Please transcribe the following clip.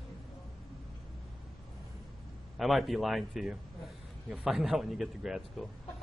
I might be lying to you. You'll find out when you get to grad school.